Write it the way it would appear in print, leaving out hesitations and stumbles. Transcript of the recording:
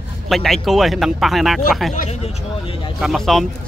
ផ្លេចដៃគូហើយដឹងប៉ះអ្នកណាខ្លះហើយគាត់មកសម។